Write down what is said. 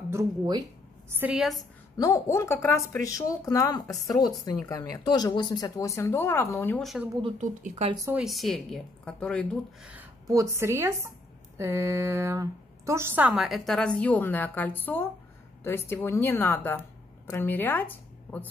Другой срез. Но он как раз пришел к нам с родственниками. Тоже 88 долларов, но у него сейчас будут тут и кольцо, и серьги, которые идут под срез. То же самое, это разъемное кольцо, то есть его не надо промерять. Вот.